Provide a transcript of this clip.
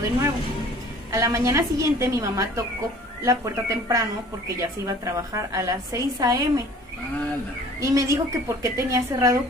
De nuevo. A la mañana siguiente mi mamá tocó la puerta temprano porque ya se iba a trabajar a las 6 a.m. Y me dijo que por qué tenía cerrado.